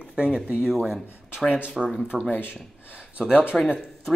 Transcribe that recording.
Thing at the UN, transfer of information. So they'll train a